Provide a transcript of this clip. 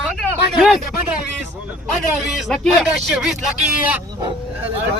15, 15, 20, 15, 20, 1520 lucky.